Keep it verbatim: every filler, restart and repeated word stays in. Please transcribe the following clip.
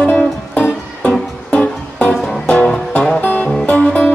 (no speech)